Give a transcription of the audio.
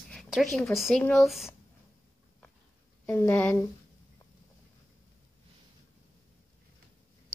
Searching for signals, and then.